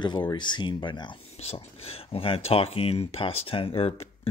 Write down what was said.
Have already seen by now. So I'm kind of talking past tense or